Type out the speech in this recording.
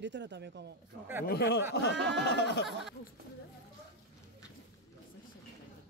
れたらダメかも。